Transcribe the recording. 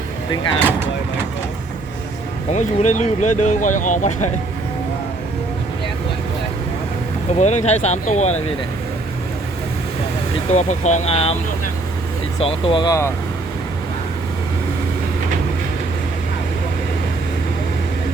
ดึงอาร์ม ผมก็อยู่ในลืบเลยเดินกว่าจะออกมาได้ เบอร์ต้องใช้3ตัวเลยพี่เนี่ย อีกตัวประคองอาร์ม อีก2ตัวก็